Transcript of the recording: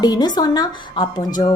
அப்படின்னு சொன்னான். அப்போ ஜோ